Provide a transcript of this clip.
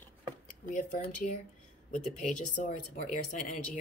Reaffirmed here with the Page of Swords, more air sign energy here.